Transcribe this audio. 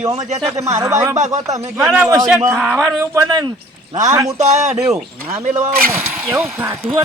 જતા તે મારો બાઈક ભાગવા તમે કેમ મેલવા મારા ઓછે એમાં? ખાવાનું એવું બનાવીને. ના, હું તો આયા ડ્યો ના મેલવા આવું. એવું ખાધું.